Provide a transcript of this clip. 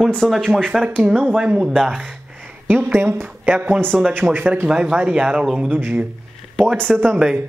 Condição da atmosfera que não vai mudar. E o tempo é a condição da atmosfera que vai variar ao longo do dia. Pode ser também.